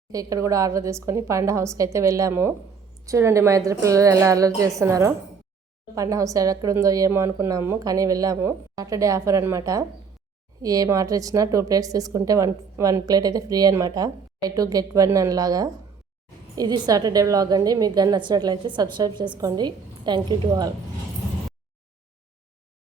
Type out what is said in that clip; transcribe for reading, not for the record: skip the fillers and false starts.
ఇక్కడ కూడా ఆర్డర్ తీసుకొని పాండా హౌస్కి అయితే వెళ్ళాము. చూడండి, మా ఇద్దరు పిల్లలు ఎలా అల్లరి చేస్తున్నారో. పాండా హౌస్ ఎక్కడుందో ఏమో అనుకున్నాము, కానీ వెళ్ళాము. సాటర్డే ఆఫర్ అనమాట. ఏం ఆర్డర్ ఇచ్చినా టూ ప్లేట్స్ తీసుకుంటే వన్ ప్లేట్ అయితే ఫ్రీ అనమాట. By two get one అనలాగా. ఇది సాటర్డే వ్లాగ్ అండి. మీకు కానీ నచ్చినట్లయితే సబ్స్క్రైబ్ చేసుకోండి. Thank you to all.